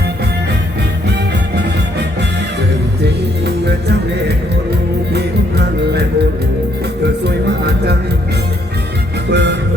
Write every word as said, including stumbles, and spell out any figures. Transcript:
เจอจริงนะเจ้าแม่คนผิวพรรณและหุ่นเธอสวยว่าใจ เปิด